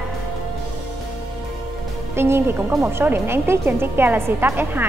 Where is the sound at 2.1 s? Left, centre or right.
Right.